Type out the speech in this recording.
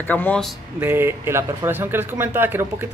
Sacamos de la perforación que les comentaba, que era un poquito